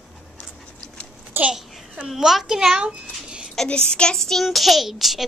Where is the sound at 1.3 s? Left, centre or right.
Right.